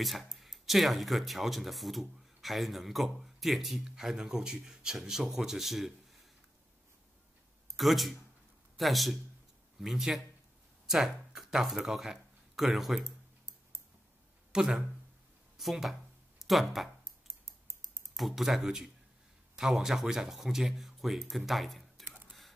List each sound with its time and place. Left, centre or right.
0.0 s speech: centre
7.7 s speech: centre
14.5 s speech: centre
17.3 s typing: right
18.1 s speech: centre